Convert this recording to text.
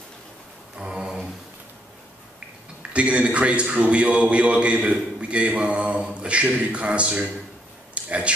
Digging in the Crates crew, we gave a tribute concert at